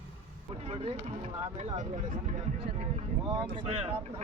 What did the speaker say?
ಬಿಟ್ಬಿಡ್ರಿ, ಆಮೇಲೆ ಅದು. ಓಂ.